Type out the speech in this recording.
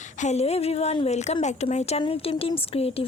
Hello everyone, welcome back to my channel Team Team's Creative.